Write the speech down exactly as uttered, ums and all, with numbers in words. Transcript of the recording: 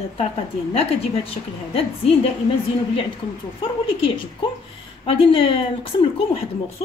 الطارطه ديالنا كتجي بهذا الشكل هذا. تزين دائما زينوا باللي عندكم متوفر واللي كيعجبكم. غادي نقسم لكم واحد ال morceau.